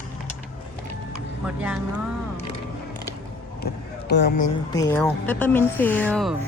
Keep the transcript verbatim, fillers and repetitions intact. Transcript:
หมดยังเนาะ Peppermint Field Peppermint Field.